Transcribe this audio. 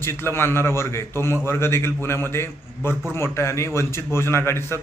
वंचितला मानणारा वर्ग आहे, तो वर्ग देखील पुण्यामध्ये भरपूर मोठा आहे आणि वंचित बहुजन आघाडीचं.